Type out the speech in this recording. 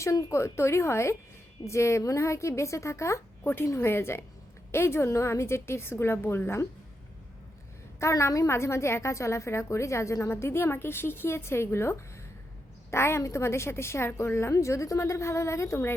তৈরি হয় যে মনে হয় কি বেঁচে থাকা কঠিন হয়ে যায়। এই জন্য আমি যে টিপসগুলো বললাম, কারণ আমি মাঝে মাঝে একা চলাফেরা করি, যার জন্য আমার দিদি আমাকে শিখিয়েছে এগুলো, তাই আমি তোমাদের সাথে শেয়ার করলাম। যদি তোমাদের ভালো লাগে তোমরা।